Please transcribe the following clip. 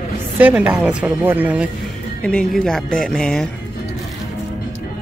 $7 for the watermelon. And then you got Batman.